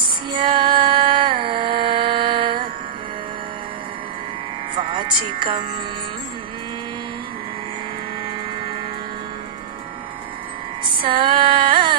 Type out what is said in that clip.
वाचिकम्। स।